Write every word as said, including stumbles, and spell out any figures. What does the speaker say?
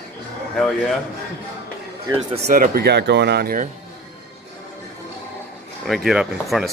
Hell yeah. Here's the setup we got going on here. Let me get up in front of